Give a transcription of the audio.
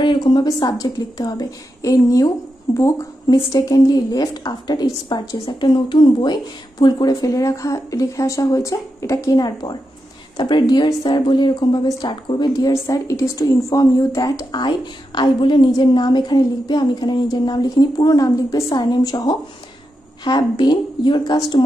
এরকমভাবে সাবজেক্ট লিখতে হবে, a new book mistakenly left after its purchase. একটা নতুন বই ভুল করে ফেলে রেখে আসা হয়েছে এটা কেনার পর। তারপরে ডিয়ার স্যার বলে এরকমভাবে স্টার্ট করবে। Dear sir, it is to inform you that I বলে নিজের নাম এখানে লিখবে, আমি এখানে নিজের নাম লিখিনি, পুরো নাম লিখবে সারনেম সহ, have been your customer.